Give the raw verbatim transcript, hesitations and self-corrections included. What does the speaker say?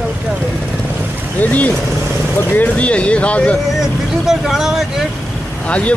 ये जी वो get the है ये खास। दिल्ली तो जाना है गेट। हाँ ये।